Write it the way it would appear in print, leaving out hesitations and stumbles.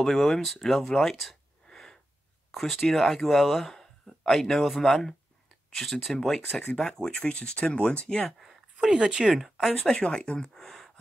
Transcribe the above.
Robbie Williams, Love Light. Christina Aguilera, Ain't No Other Man. Justin Timberlake, Sexy Back, which features Timbaland. Yeah, pretty good tune. I especially like them.